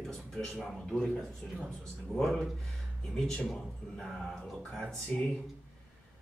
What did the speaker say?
Pa smo prešli vamo od Uriha, s Urihom smo se dogovorili i mi ćemo na lokaciji.